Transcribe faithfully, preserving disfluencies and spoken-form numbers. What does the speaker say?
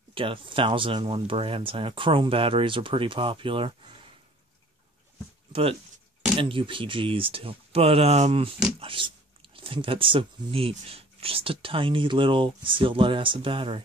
Got a thousand and one brands. I know chrome batteries are pretty popular. But, and U P Gs too. But, um, I just think that's so neat. Just a tiny little sealed lead acid battery.